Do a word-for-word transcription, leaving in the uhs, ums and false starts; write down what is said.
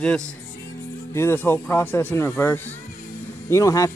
Just do this whole process in reverse. You don't have